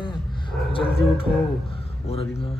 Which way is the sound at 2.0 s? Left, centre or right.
Centre.